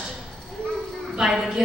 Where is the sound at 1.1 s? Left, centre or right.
Centre.